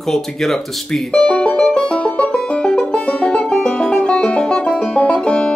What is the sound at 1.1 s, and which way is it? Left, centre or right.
Music, left.